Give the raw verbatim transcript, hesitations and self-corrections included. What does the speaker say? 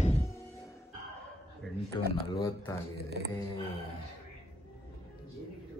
ಎಂಟು ನಲ್ವತ್ತಾಗಿದೆ.